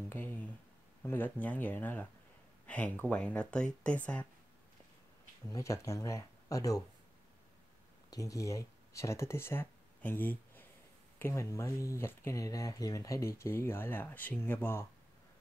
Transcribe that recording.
Cái nó mới gửi tin nhắn về nói là hàng của bạn đã tới Texas. Mình mới chợt nhận ra, ở đồ, chuyện gì vậy, sao lại tới Texas, hàng gì? Cái mình mới dịch cái này ra thì mình thấy địa chỉ gửi là Singapore.